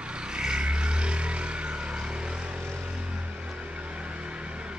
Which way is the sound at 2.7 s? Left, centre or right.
Right.